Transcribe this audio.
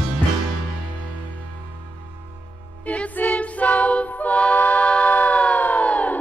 It seems so far.